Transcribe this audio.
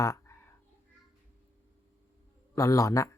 หลอนๆอะ